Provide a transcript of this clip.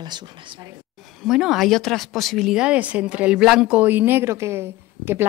Las urnas. Bueno, hay otras posibilidades entre el blanco y negro que.